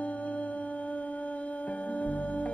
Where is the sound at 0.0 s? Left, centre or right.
Left.